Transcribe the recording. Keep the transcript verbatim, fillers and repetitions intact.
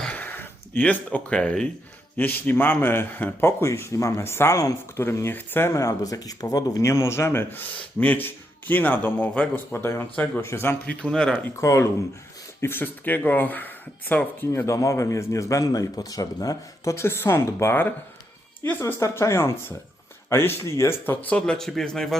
Jest ok, jeśli mamy pokój, jeśli mamy salon, w którym nie chcemy albo z jakichś powodów nie możemy mieć kina domowego składającego się z amplitunera i kolumn i wszystkiego, co w kinie domowym jest niezbędne i potrzebne, to czy soundbar jest wystarczający? A jeśli jest, to co dla Ciebie jest najważniejsze?